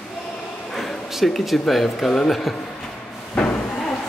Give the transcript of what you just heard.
És egy kicsit beljebb kellene.